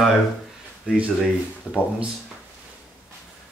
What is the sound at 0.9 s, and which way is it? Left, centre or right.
Speech, centre.